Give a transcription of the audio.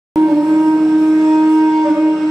(no speech)